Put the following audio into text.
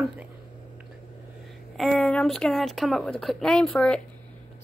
And I'm just going to have to come up with a quick name for it.